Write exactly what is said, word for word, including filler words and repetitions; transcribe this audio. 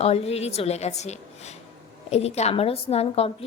Already চলে গেছে। এদিকে আমারও স্নান কমপ্লিট।